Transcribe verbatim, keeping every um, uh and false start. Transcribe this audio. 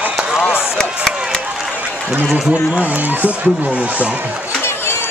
And number forty-nine, Seth Bruno on the stop.